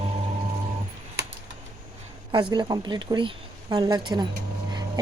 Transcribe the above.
কাজগুলো কমপ্লিট করি, ভালো লাগছে না।